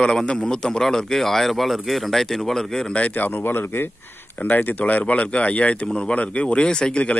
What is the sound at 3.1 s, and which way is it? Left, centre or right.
Speech, left.